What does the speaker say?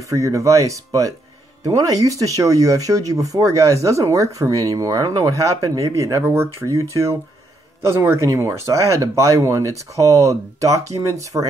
For your device, but the one I used to show you, I've showed you before, guys, doesn't work for me anymore. I don't know what happened. Maybe it never worked for you too. Doesn't work anymore. So I had to buy one. It's called Documents for